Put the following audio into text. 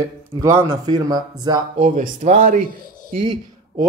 Glavna firma za ove stvari i